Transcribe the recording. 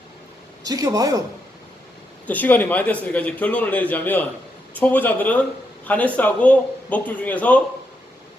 지켜봐요. 자, 시간이 많이 됐으니까 이제 결론을 내리자면 초보자들은 하네스하고 목줄 중에서.